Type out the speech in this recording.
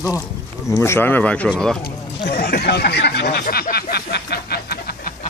Muss schauen, wir schon, oder?